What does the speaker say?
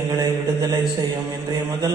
எங்களை விடுதலை செய்யும். இன்றைய முதல்.